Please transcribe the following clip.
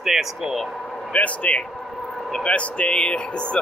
Day at school. Best day. The best day is the